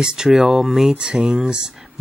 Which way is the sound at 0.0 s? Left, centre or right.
Centre.